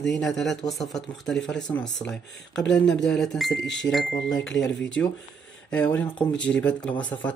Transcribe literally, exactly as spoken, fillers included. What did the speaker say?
لدينا ثلاث وصفات مختلفة لصنع السلايم. قبل أن نبدأ لا تنسى الاشتراك واللايك للفيديو، آه، ولنقوم بتجربة الوصفات.